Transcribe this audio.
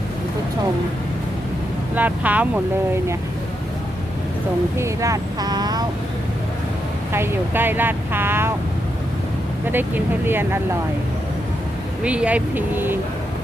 คุณผู้ชม ลาดพร้าวหมดเลยเนี่ย ส่งที่ลาดพร้าว ใครอยู่ใกล้ลาดพร้าว ก็ได้กินทุเรียนอร่อย VIP.